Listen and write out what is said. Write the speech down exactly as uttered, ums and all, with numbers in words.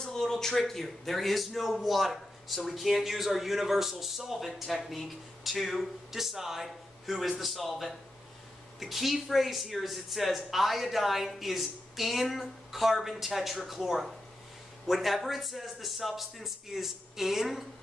A little trickier. There is no water, so we can't use our universal solvent technique to decide who is the solvent. The key phrase here is it says iodine is in carbon tetrachloride. Whatever it says the substance is in,